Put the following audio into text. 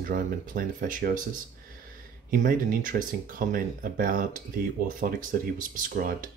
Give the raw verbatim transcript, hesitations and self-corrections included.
Syndrome and plantar fasciosis. He made an interesting comment about the orthotics that he was prescribed.